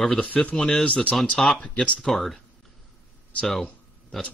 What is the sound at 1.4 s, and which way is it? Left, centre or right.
Speech, centre.